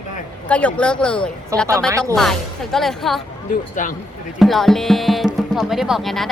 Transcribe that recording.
ก็ยกเลิกเลย แล้วก็ไม่ต้องไปฉันก็เลยฮะ ดุจัง ล้อเล่นเขาไม่ได้บอกไงนะ